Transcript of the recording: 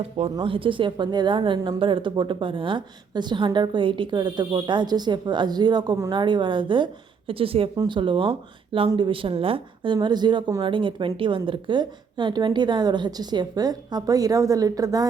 போடணும். ஹெச்சிஎஃப் வந்து எதாவது ரெண்டு நம்பர் எடுத்து போட்டு பாருங்கள். ஃபஸ்ட்டு 100க்கும் 80க்கும் எடுத்து போட்டால் ஹெச்சிஎஃப் 0க்கு முன்னாடி வர்றது ஹெச்சிஎஃப்னு சொல்லுவோம் லாங் டிவிஷனில். அது மாதிரி 0க்கு முன்னாடி இங்கே 20 வந்திருக்கு. 20 தான் இதோட ஹெச்சிஎஃப். அப்போ 20 லிட்டர் தான்.